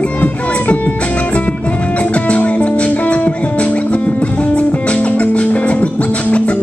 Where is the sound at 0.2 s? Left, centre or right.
Left.